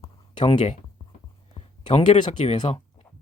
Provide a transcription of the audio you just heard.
경계를 찾기 위해서.